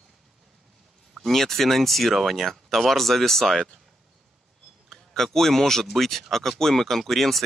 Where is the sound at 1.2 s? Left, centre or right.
Centre.